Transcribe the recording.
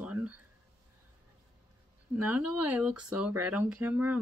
One. I don't know why I look so red on camera.